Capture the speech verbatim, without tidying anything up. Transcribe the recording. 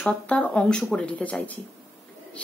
সত্তার অংশ করে নিতে চাইছি।